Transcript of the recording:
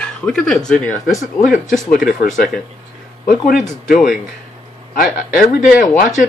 Look at that zinnia. Just look at it for a second. Look what it's doing. Every day I watch it,